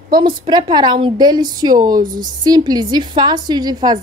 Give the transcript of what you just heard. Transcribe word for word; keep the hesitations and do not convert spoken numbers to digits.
Vamos preparar um delicioso, simples e fácil de fazer.